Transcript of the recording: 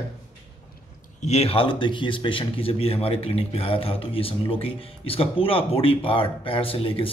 ये हालत देखिए इस पेशेंट की, जब ये हमारे क्लिनिक पे आया था तो ये समझ लो कि इसका पूरा बॉडी पार्ट पैर से लेकर।